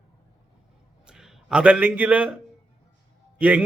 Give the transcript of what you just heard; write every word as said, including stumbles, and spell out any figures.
അതല്ലെങ്കിൽ.